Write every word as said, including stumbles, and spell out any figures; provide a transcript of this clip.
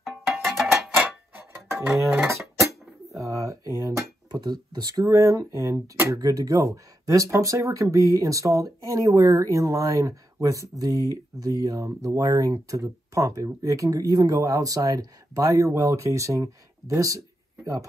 And, uh, and put the, the screw in, and you're good to go. This pump saver can be installed anywhere in line with the, the, um, the wiring to the pump. It, it can even go outside by your well casing. This uh,